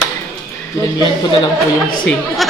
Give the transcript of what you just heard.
Dinamihan ko na lang po yung sink.